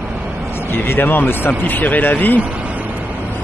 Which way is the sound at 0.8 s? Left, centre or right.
Left.